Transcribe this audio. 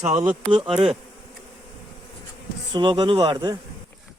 Sağlıklı arı sloganı vardı.